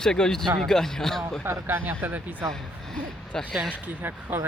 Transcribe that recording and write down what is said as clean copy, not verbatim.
Czegoś dźwigania. No, targania telewizorów. Tak. Ciężkich jak cholera.